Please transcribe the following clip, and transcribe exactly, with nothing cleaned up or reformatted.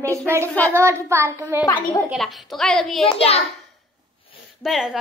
बड़े water park में पानी भर के ला। तो गाइस अभी ये।